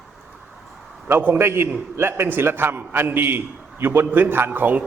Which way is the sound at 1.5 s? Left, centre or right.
Right.